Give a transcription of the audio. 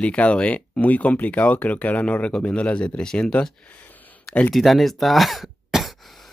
Complicado, ¿eh? Muy complicado. Creo que ahora no recomiendo las de 300. El titán está.